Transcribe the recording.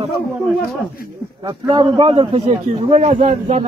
دا پلار بادر پسې کېږي، ولا.